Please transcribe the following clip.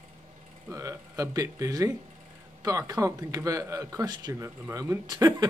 A bit busy, but I can't think of a question at the moment.